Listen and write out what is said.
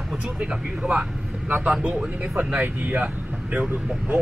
Một chút với cả quý vị các bạn là toàn bộ những cái phần này thì đều được bọc gỗ.